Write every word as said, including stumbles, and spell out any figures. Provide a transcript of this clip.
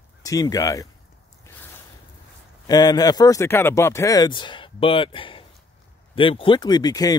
team guy. And at first they kind of bumped heads, but they quickly became